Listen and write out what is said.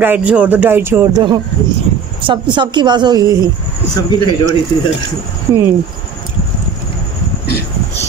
Diet छोड़ दो, diet छोड़ दो। सबकी बस हो गई थी। सबकी डाइट हो रही थी।